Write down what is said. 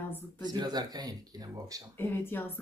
Yazlıkta Biz biraz erken yedik yine bu akşam. Evet, yazlık.